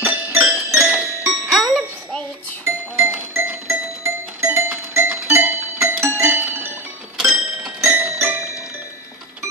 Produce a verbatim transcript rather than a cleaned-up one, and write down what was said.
I want to play.